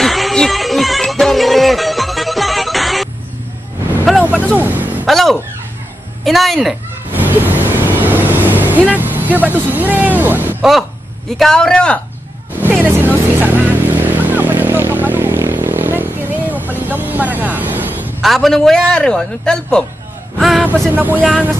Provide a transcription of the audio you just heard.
Ih, ih, ih, dere. Halo, Pak Dusun. Halo. Inai anne? Ih, inakke Pak Dusun, i Rewa. Oh, ikau Rewa? Tena seng nuasseng sa'rangku. Angngapa na tau kamma dulu? Inakke Rewa paling gammaraka. Apa nuboya Rewa? Nutelpong? Apa seng naboyanga